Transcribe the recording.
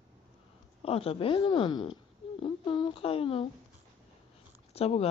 Ó, tá vendo, mano? Não, não caiu, não. Tá bugado.